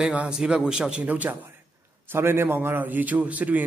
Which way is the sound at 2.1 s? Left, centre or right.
Right.